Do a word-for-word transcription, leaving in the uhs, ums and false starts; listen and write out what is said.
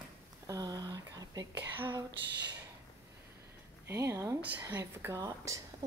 Uh, I got a big couch, and I've got a